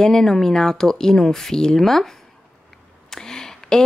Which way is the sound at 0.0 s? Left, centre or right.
Centre.